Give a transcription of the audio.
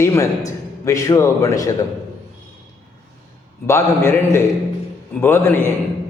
ஸ்ரீமத் விஸ்வோபனிஷதம் பாகம் 2, போதனை எண்.